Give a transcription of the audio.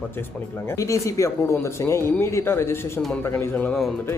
Purchase பண்ணிக்கலாங்க. DTCP approve வந்துருச்சுங்க. இமீடியட்டாக ரெஜிஸ்ட்ரேஷன் பண்ணுற கண்டிஷனில் தான் வந்துட்டு.